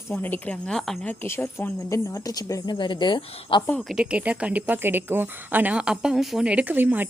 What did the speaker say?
Phone அடிக்கிறாங்க. ஆனால் Kishore phone வந்து நாட் ரீச்சபிள்னு வருது. அப்பாவுக்கிட்ட கேட்டால் கண்டிப்பாக கிடைக்கும். ஆனால் அப்பாவும் ஃபோன் எடுக்கவே மாட்டேன்.